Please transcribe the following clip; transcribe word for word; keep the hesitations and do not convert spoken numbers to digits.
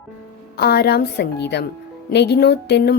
ஆறாம் சங்கீதம். நெகினோத் என்னும்.